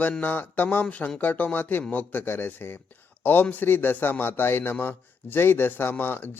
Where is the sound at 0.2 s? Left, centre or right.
Left.